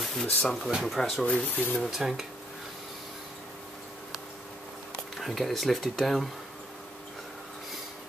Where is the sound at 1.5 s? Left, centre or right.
Left.